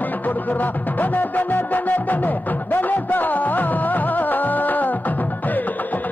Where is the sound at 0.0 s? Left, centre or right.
Left.